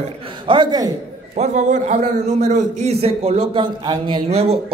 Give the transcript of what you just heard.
Ok, por favor, abran los números y se colocan en el nuevo.